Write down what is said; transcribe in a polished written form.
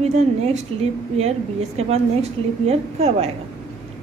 The next leap year be? इसके बाद next leap year कब आएगा?